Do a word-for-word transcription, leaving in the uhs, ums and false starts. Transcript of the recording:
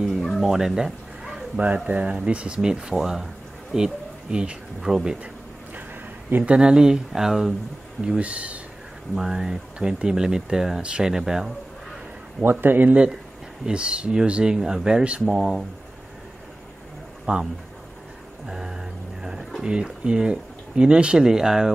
More than that, but uh, this is made for a eight inch grow bed. Internally, I'll use my twenty millimeter strainer bell. Water inlet is using a very small pump, and uh, it, it, initially I